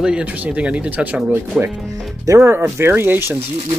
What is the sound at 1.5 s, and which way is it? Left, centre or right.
Speech, centre.